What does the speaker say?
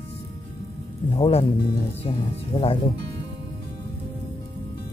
Nổ lên mình sửa lại luôn.